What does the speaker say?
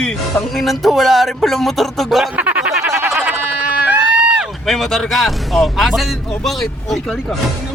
Tanginan to, wala rin pala motor to, gago. May motor ka. Oh, asan? Oh, bakit? Oh. Halika, halika.